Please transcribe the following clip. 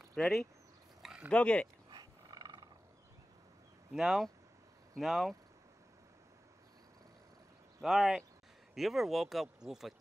Ready? Go get it. No? No? All right. You ever woke up with a